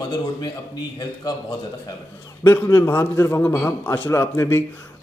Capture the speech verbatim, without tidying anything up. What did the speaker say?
Motherhood में अपनी health का बहुत ज़्यादा ख्याल रखना चाहिए। बिल्कुल, मैं महाम की तरफ आऊँगा। महाम, माशाअल्लाह आपने भी।